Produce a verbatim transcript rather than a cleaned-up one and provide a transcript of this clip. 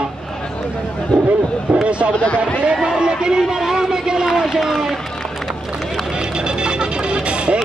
Full face of the bat फिर एक बार, लेकिन इस बार हवा में खेला हुआ शॉट। एक।